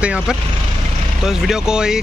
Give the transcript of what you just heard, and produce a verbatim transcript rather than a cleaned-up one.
यहाँ पर। तो इस वीडियो को एक।